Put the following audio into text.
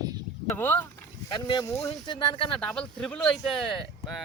కానీ మేము ఊహించిన దానికన్నా డబల్ త్రిబుల్ అయితే.